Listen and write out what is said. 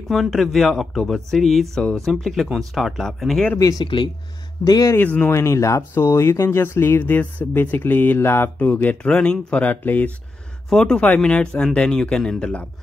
One Trivia October series. So simply click on start lab, and here basically there is no any lab, so you can just leave this basically lab to get running for at least 4 to 5 minutes and then you can end the lab.